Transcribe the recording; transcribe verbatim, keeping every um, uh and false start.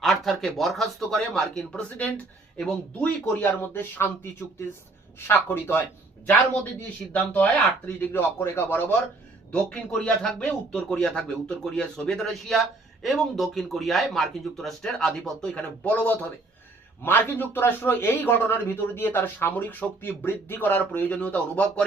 আর্থারকে বরখাস্ত করে মার্কিন প্রেসিডেন্ট এবং দুই কোরিয়ার মধ্যে শান্তি চুক্তি স্বাক্ষরিত হয়, যার মধ্যে দিয়ে সিদ্ধান্ত হয় আটত্রিশ ডিগ্রি অক্ষরেখা বরাবর দক্ষিণ কোরিয়া থাকবে, উত্তর কোরিয়া থাকবে। উত্তর কোরিয়ায় সোভিয়েত রাশিয়া এবং দক্ষিণ কোরিয়ায় মার্কিন যুক্তরাষ্ট্রের আধিপত্য এখানে বলবৎ হবে। মার্কিন যুক্তরাষ্ট্র এই ঘটনার ভিতর দিয়ে তার সামরিক শক্তি বৃদ্ধি করার প্রয়োজনীয়তা অনুভব করে।